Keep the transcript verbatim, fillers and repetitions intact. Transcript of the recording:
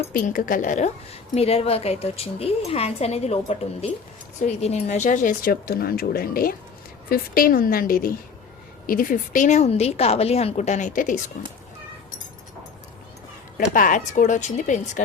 Pink colour mirror work అయితే వచ్చింది. Hands అనేది లోపట ఉంది. సో ఇది నేను మెజర్ చేసి చెప్తున్నాను చూడండి, ఫిఫ్టీన్ ఉందండి ఇది. ఇది ఫిఫ్టీనే ఉంది. కావాలి అనుకుంటానైతే తీసుకోండి. ఇక్కడ ప్యాడ్స్ కూడా వచ్చింది, ప్రిన్స్.